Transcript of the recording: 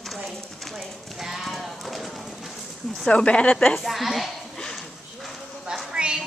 Wait, wait. I'm so bad at this. Got it. Left ring.